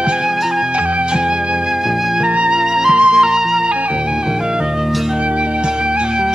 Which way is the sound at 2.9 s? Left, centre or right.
Right.